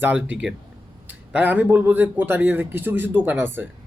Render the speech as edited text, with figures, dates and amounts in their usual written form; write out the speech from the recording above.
জাল টিকিট। তাই আমি বলবো যে কোতারিয়াতে কিছু কিছু দোকান আছে।